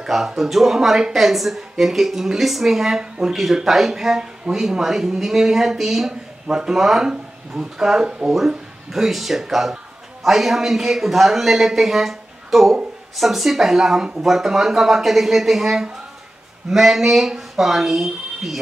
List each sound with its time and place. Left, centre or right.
0.0 s speech: centre